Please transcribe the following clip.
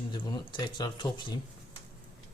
Şimdi bunu tekrar toplayayım.